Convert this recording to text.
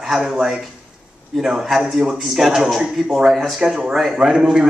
How to like, you know, how to deal with people, how to treat people right, how to schedule right. Write a movie.